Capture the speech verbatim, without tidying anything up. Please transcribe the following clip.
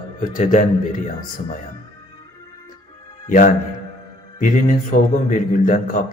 Öteden beri yansımayan. Yani birinin solgun bir gülden.